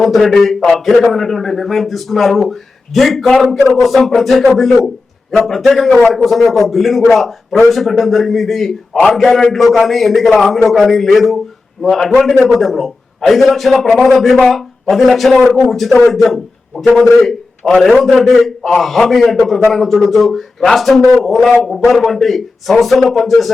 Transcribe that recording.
రేవంత్ రెడ్డి కీలకమైనటువంటి నిర్ణయం తీసుకున్నారు. గీగ్ కార్మికుల కోసం ప్రత్యేక బిల్లు, ఇక ప్రత్యేకంగా వారి కోసమే ఒక బిల్లును కూడా ప్రవేశపెట్టడం జరిగింది. ఇది ఆర్ గ్యారెంటీ లో కానీ ఎన్నికల హామీలో కానీ లేదు. అటువంటి నేపథ్యంలో 5 లక్షల ప్రమాద బీమా, 10 లక్షల వరకు ఉచిత వైద్యం ముఖ్యమంత్రి రేవంత్ రెడ్డి ఆ హామీ అంటూ ప్రధానంగా చూడొచ్చు. రాష్ట్రంలో ఓలా, ఉబర్ వంటి సంస్థల్లో పనిచేసే